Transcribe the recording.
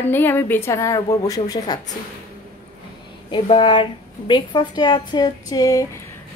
নেই, আমি বিছানার ওপর বসে বসে খাচ্ছি। এবার ব্রেকফাস্টে আছে হচ্ছে।